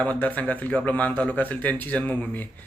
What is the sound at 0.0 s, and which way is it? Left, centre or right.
Speech, left.